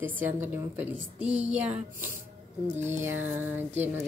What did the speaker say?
Deseándole un feliz día, un día lleno de